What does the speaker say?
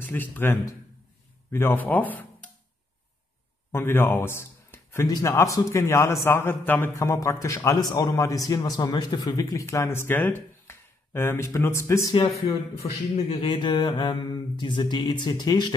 Das Licht brennt. Wieder auf Off und wieder aus. Finde ich eine absolut geniale Sache. Damit kann man praktisch alles automatisieren, was man möchte, für wirklich kleines Geld. Ich benutze bisher für verschiedene Geräte diese DECT-Stecker.